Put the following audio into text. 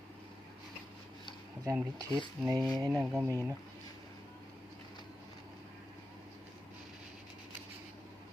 อาจารย์พิชิตในไอ้นั่นก็มีนะ